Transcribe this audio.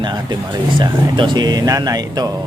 Na Ate Marisa. Ito si nanay, ito. Oh.